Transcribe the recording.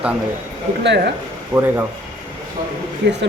तांदळे. कुठला आहे हा? कोरेगाव. केस.